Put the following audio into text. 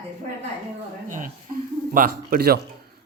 വേണ്ട, ഇനി പറയണ്ട. വാ, പിടിച്ചോ.